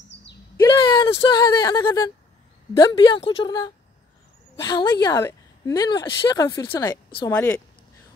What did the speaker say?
Ilaahay aana soo haday, annaga dhan dembiyaan ku jirnaa. Waxaan la yaabay nin sheeqan fiirsanaya Soomaaliyeed.